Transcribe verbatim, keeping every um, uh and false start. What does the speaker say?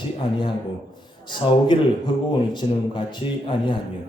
아니하고 싸우기를 허공을 치는 같이 아니하며.